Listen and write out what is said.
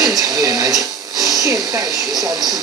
更长远来讲，现代学校制。